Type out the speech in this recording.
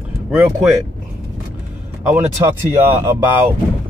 Real quick, I want to talk to y'all about